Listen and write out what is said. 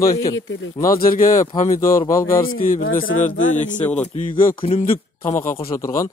Экен. Мына жерге помидор, болгарский бир нерселерди эксе болот. Үйгө күнүмдүк тамакка кошо турган.